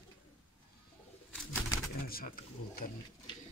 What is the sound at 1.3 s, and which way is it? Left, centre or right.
Bird, centre.